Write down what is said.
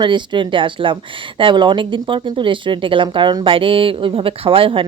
রেস্টুরেন্টে আসলাম। তাই বলো অনেকদিন পর কিন্তু রেস্টুরেন্টে গেলাম, কারণ বাইরে ওইভাবে খাওয়াই হয় না।